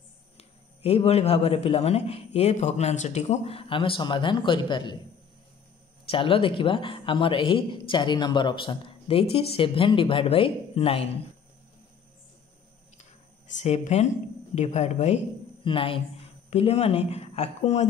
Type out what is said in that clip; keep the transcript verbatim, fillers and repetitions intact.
ଏଇଭଳି ଭାବରେ ପିଲାମାନେ ଏ ଭଗ୍ନାଂଶଟିକୁ ଆମେ ସମାଧାନ କରିପାରିଲେ। ଚାଲ ଦେଖିବା ଆମର ଏହି ଚାରି ନମ୍ବର ଅପସନ୍ ଦେଇଛି seven divide by nine, seven divide by nine. ପିଲାମାନେ, ଆକୁ ମଧ୍ୟ।